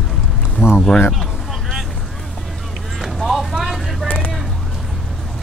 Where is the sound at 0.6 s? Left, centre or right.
Left.